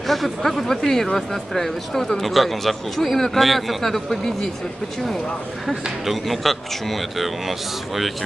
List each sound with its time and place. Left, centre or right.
0.0 s speech: centre
5.7 s speech: centre